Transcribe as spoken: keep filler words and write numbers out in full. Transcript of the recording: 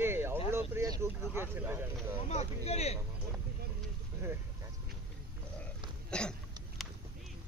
அவ்வளோ ஃப்ரீயா தூக்கி தூக்கி வச்சிருக்காங்க.